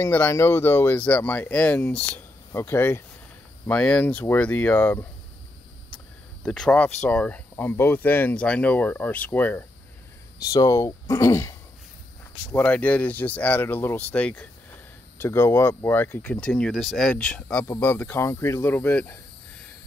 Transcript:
Thing that I know though is that my ends, okay, my ends where the troughs are on both ends, I know are square. So what I did is just added a little stake to go up where I could continue this edge up above the concrete a little bit.